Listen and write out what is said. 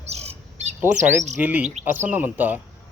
तो शाळेत गेली असं न म्हणता.